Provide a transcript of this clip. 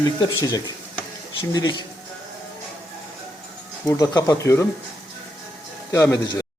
Birlikte pişecek. Şimdilik burada kapatıyorum. Devam edeceğiz.